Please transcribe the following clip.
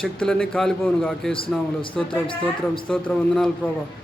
శక్తులన్నీ కాలిపోవును గాక యేసునామములో. స్తోత్రం, స్తోత్రం, స్తోత్రం, వందనాలు ప్రభా.